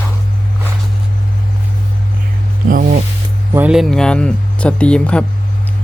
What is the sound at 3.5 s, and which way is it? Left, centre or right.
Speech, centre.